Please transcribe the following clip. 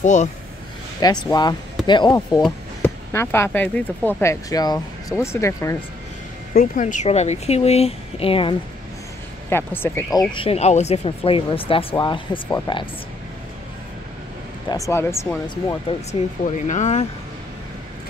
Four. That's why. They're all four. Not 5 packs. These are 4 packs, y'all. So what's the difference? Fruit punch, strawberry kiwi, and that Pacific Ocean. Oh, it's different flavors. That's why it's 4 packs. That's why this one is more, $13.49.